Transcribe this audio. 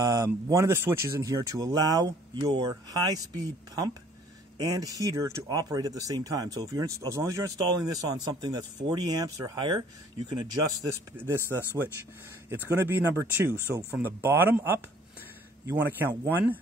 One of the switches in here to allow your high-speed pump and heater to operate at the same time. So if you're, as long as you're installing this on something that's 40 amps or higher, you can adjust this switch. It's going to be number 2. So from the bottom up, you want to count 1,